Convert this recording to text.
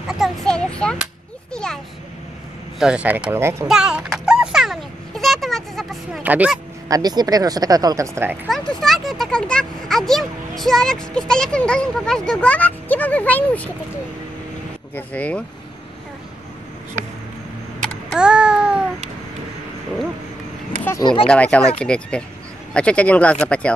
Потом целишься и стреляешь. Тоже шариками, да, этими? Да, то же самое. Из-за этого это запасной. Объясни про игру, что такое Counter-Strike. Counter-Strike — это когда один человек с пистолетом должен попасть в другого, типа вы войнушки такие. Держи. О. Сейчас. Мимо, давай, Тёма, тебе теперь. А чё тебе один глаз запотел?